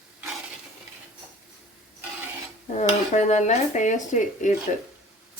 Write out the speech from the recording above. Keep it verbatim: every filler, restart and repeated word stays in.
അപ്പോൾ നല്ല ടേസ്റ്റ് കിട്ടും.